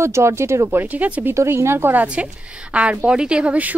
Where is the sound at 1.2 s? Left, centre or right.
Right.